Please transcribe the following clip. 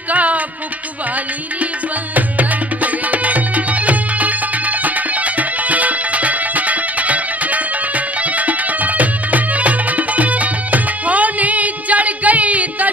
का फुकवा ली री बंदर पे। होनी चढ़ गई।